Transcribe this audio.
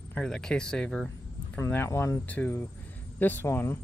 or the Casesaver, from that one to this one.